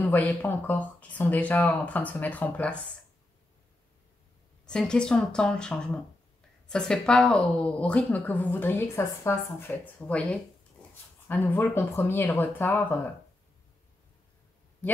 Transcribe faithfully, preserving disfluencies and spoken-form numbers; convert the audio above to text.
Ne voyez pas encore, qui sont déjà en train de se mettre en place. C'est une question de temps, le changement. Ça se fait pas au, au rythme que vous voudriez que ça se fasse, en fait. Vous voyez? À nouveau, le compromis et le retard. Il y